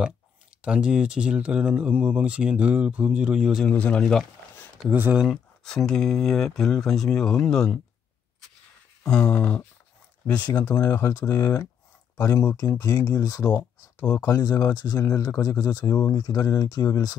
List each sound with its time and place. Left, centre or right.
0.6 s speech: centre
3.7 s speech: centre
4.0 s speech: centre
4.8 s speech: right
5.3 s speech: centre
9.0 s speech: centre
11.0 s speech: left
13.5 s speech: left
14.2 s speech: left
15.0 s speech: left